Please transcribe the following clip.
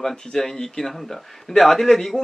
디자인이 있기는 합니다. 근데 아딜렛